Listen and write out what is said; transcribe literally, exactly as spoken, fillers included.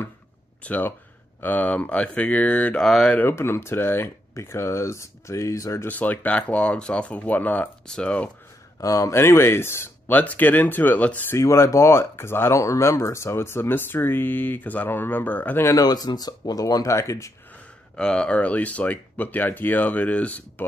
So, um, I figured I'd open them today because these are just like backlogs off of Whatnot. So, um, anyways, let's get into it. Let's see what I bought because I don't remember. So it's a mystery because I don't remember. I think I know what's in well, the one package, uh, or at least like what the idea of it is. But